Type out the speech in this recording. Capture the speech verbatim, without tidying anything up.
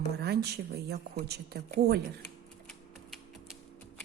Помаранчевий, як хочете, колір.